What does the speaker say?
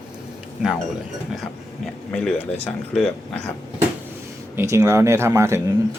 เงาเลยนะครับ เนี่ยไม่เหลือเลยสารเคลือบนะครับ จริงๆแล้วเนี่ยถ้ามาถึง